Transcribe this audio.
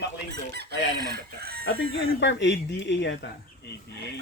Makling ko, kaya naman ba siya? I think yun yung farm ADA yata. ADA.